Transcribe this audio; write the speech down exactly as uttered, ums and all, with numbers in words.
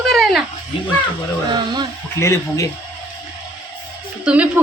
करायला. ही गोष्ट बरोबर आहे. हा, मग. फुटलेले फुगे. तुम्ही.